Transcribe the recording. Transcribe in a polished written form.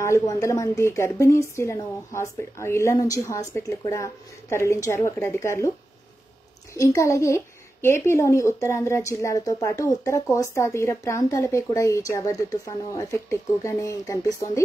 400 మంది గర్భిణీ స్త్రీలను ఇళ్ల నుంచి హాస్పిటల్ కూడా తరలించారు అక్కడ అధికారులు. ఇంకా అలాగే ఏపీలోని ఉత్తరాంధ్ర జిల్లాలతో పాటు ఉత్తర కోస్తా తీర ప్రాంతాలపై కూడా ఈ జవాద్ తుఫాను ఎఫెక్ట్ ఎక్కువగానే కనిపిస్తోంది.